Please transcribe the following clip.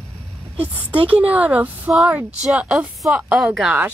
It's sticking out a far, oh gosh.